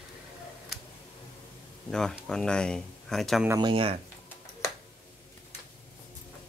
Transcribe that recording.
Rồi, con này 250.000.